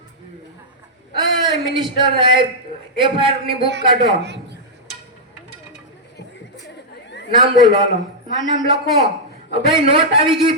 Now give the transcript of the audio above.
એ minister સાહેબ, FIR ની book કાઢો. નામ બોલો, હાલો. મારું નામ લખો. ભાઈ, નોટ આવી ગઈ.